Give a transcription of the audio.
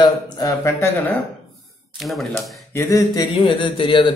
பென்டகனை என்ன பண்ணிடலாம், எது தெரியும் எது தெரியாது.